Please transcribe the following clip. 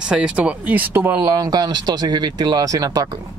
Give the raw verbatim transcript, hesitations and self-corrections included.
Istuva, istuvalla on kans tosi hyvin tilaa siinä tak-